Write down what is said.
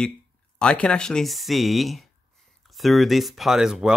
I can actually see through this part as well.